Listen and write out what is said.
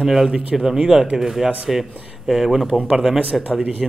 General de Izquierda Unida, que desde hace bueno, pues un par de meses está dirigiendo.